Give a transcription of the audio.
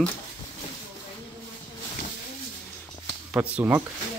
Подсумок.